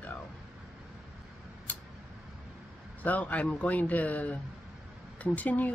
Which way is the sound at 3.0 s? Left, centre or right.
Left.